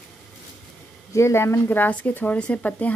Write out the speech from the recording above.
ये lemon grass के थोड़े से पत्ते।